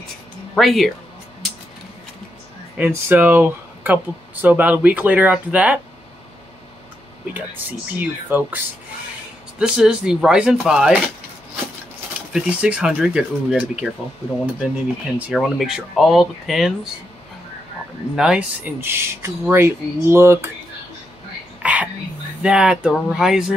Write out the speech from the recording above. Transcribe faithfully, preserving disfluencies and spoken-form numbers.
Right here. And so a couple, so about a week later after that, we got the C P U, folks. So this is the Ryzen five fifty-six hundred. Get, ooh, we gotta be careful. We don't wanna bend any pins here. I wanna make sure all the pins are nice and straight. Look at that. The Ryzen.